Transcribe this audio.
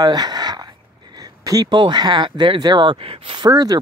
People have, there are further